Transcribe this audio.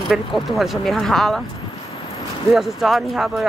Binnenkort nog wel eens wat meer gaan halen. Dus als ze het daar niet hebben, ja,